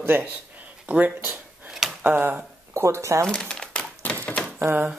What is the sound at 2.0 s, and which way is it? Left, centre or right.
Chopping, right.